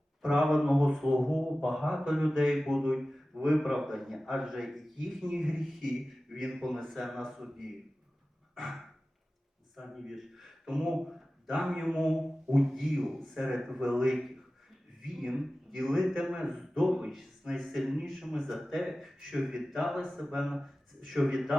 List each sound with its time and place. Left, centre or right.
0.2 s a man's voice: centre
8.5 s dog: centre
9.7 s a man's voice: centre